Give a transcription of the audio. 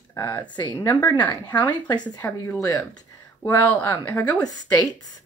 Let's see. Number 9. How many places have you lived? Well, if I go with states,